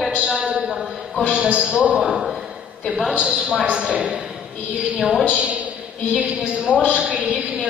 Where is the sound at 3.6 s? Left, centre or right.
Right.